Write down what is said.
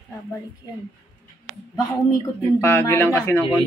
Babalik yan. Baka umikot yun dun, Myla. Pagi lang kasi ng konti.